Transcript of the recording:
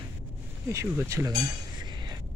ये शूज़ अच्छे लग रहे हैं।